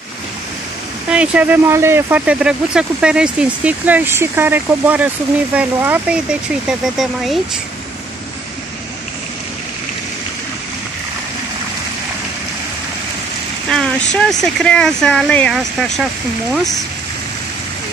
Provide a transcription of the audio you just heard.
Aici avem o alee foarte drăguță cu pereți din sticlă și care coboară sub nivelul apei. Deci, uite, vedem aici. Așa se creează aleea asta așa frumos.